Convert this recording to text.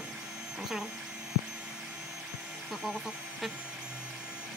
Konuşamadım. Bekleyebilirsek. Heh.